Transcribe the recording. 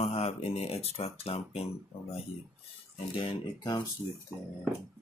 Have any extra clamping over here. And then it comes with